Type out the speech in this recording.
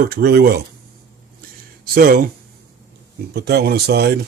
Worked really well. So, put that one aside.